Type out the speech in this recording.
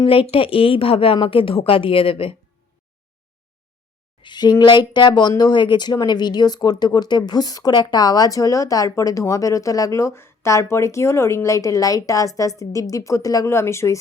লাইটটা এইভাবে আমাকে ধোকা দিয়ে দেবে। রিং লাইটটা বন্ধ হয়ে গেছিলো, মানে ভিডিওস করতে করতে ভুস করে একটা আওয়াজ হলো, তারপরে ধোঁয়া বেরোতে লাগলো। তারপরে কি হলো, রিং লাইটের লাইটটা আস্তে আস্তে ডিপ ডিপ করতে লাগলো। আমি সুইচ।